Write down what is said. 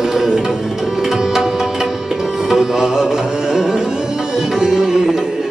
खुदावंद।